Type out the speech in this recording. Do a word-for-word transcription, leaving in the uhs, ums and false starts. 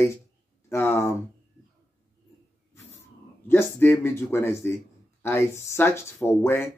Um, yesterday, midweek Wednesday, I searched for where.